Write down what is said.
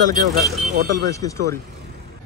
चल के होगा होटल पे इसकी स्टोरी।